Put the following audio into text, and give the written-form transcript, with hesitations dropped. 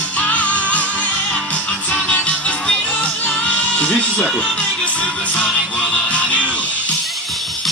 30 sekund.